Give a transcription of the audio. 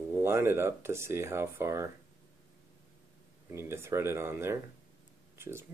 Line it up to see how far we need to thread it on there, which is